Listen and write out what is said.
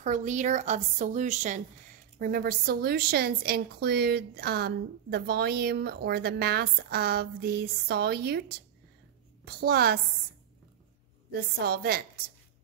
Per liter of solution. Remember, solutions include the volume or the mass of the solute plus the solvent.